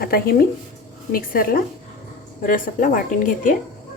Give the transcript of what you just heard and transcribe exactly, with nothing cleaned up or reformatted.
आता हे मी मिक्सरला रस आपला वाटून घेते.